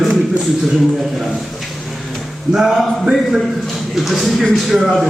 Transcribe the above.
Не вписується вже ніякі рамки. На виклик працівників міської ради.